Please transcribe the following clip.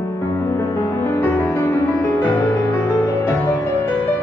(no speech)